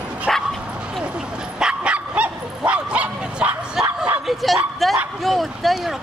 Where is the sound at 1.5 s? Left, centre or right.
Centre.